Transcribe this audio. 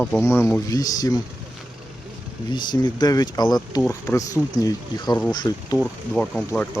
По-моєму, 8, 8,9, але торг присутній і хороший торг, два комплекта.